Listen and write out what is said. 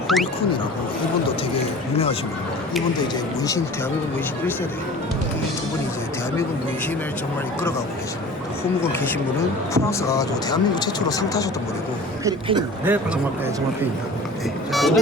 호리쿤이라고 이분도 되게 유명하신 분입니다. 이분도 이제 문신, 대한민국 문신 1세대. 이 두 분이 이제 대한민국 문신을 정말 이끌어가고 계십니다. 호무건 계신 분은 프랑스 가가지고 대한민국 최초로 상 타셨던 분이고 팬입니다. 네, 정말 팬입니다. 네, 제가.